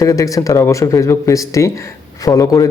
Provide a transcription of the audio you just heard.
থেকে দেখছেন তারা অবশ্যই ফেসবুক পেজটি ফলো করে।